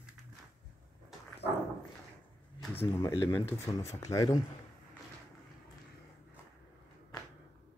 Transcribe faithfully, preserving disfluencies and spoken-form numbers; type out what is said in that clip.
Hier sind nochmal Elemente von der Verkleidung.